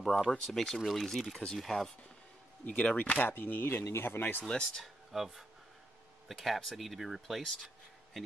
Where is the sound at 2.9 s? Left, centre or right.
Left.